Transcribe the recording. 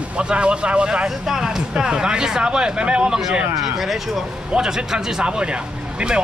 我知，我知，我知。知道啦，知道啦。来，这三尾，妹妹，我问一下。我就是趁这三尾尔，你欲。